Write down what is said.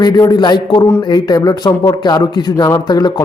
ভিডিওটি লাইক করুন। এই ট্যাবলেট সম্পর্কে আরও কিছু জানার থাকলে।